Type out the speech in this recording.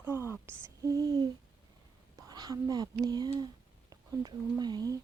กรอบสิ พอทำแบบเนี้ย ทุกคนรู้ไหม